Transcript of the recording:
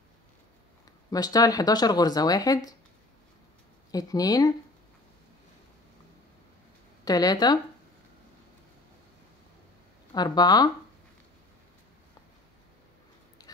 بشتغل 11 غرزة، 1 2 3 4.